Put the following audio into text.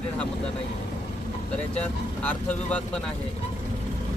हा मुद्दा नाही आहे, तर याच्यात अर्थ विभाग पण आहे.